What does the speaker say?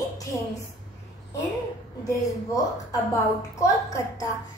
Things in this book about Kolkata.